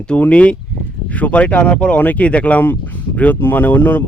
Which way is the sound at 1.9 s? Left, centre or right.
Left.